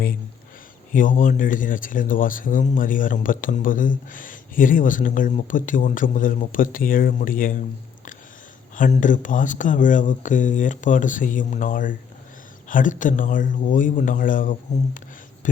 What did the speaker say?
யோவான் எழுதிய நற்செய்தியிலிருந்து வாசகம், அதிகாரம் 19, இறை வசனங்கள் 31 முதல் 37 முடிய. அன்று பாஸ்கா விழாவுக்கு ஏற்பாடு செய்யும் நாள். அடுத்த நாள் ஓய்வு நாளாகவும்.